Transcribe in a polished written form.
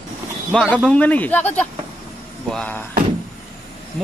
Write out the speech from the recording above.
মই আগত বহোঁগৈ নেকি? যোৱা, আগত যোৱা। বাহ।